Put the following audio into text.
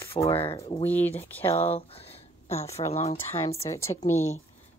For weed kill for a long time. So it took me